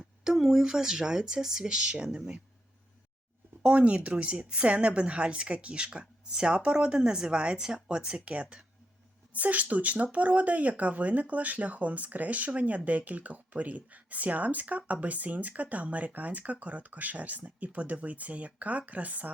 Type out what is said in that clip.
Тому і вважаються священними. О ні, друзі, це не бенгальська кішка. Ця порода називається оцикет. Це штучна порода, яка виникла шляхом скрещування декількох порід – сіамська, абисинська та американська короткошерстна. І подивіться, яка краса!